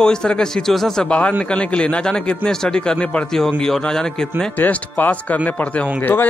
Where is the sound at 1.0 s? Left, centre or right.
Left.